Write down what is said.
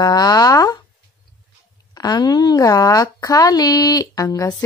अंगा खाली, अंगा से।